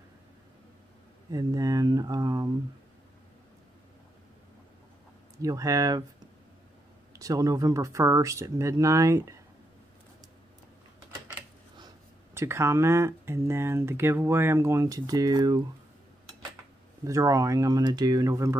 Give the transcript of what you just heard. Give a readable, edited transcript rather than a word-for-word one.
And then you'll have till November 1st at midnight to comment. And then the giveaway, I'm going to do the drawing, I'm going to do November